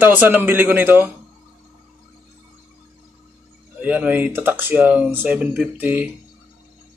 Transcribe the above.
1,000 ang bili ko nito. Ayan, may tatak siyang 750.